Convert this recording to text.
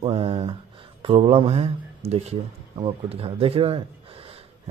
Problem है। देखिए हम आपको दिखा, देख रहे हैं।